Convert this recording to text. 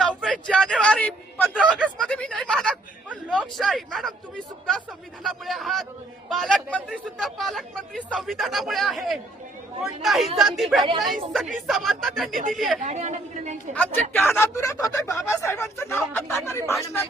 26 जानेवारी, 15 August मध्ये मी नाही मानत, पण लोकशाही मॅडम, तुम्ही सुद्धा संविधानामुळे आहात. पालकमंत्री सुद्धा पालकमंत्री संविधानामुळे आहे. कोणताही जातीभेद नाही, सगळी समानता त्यांनी दिली आहे. आमचे कानातुरत होते बाबासाहेबांचं नाव आता तरी भाषणात.